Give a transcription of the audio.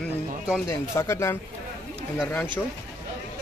¿Dónde? En Zacatlán, en el rancho.